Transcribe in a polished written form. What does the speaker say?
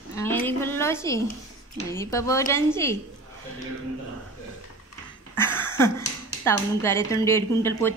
ये गुल्लो सी, ये पबोटन सी। तब कह रहे तुम 1.5 कुंटल।